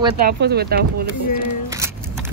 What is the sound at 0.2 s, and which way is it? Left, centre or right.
Speech, right.